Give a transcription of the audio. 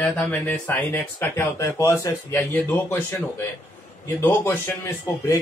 था मैंने sine x का क्या होता है कॉस एक्स, या ये दो क्वेश्चन हो गए, ये दो क्वेश्चन में इसको ब्रेक।